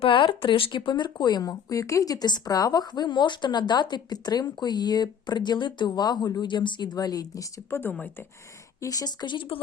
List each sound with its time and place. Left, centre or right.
0.1 s speech: left
7.7 s speech: left
8.8 s speech: left
9.2 s speech: left